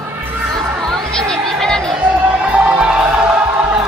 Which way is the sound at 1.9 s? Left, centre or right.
Right.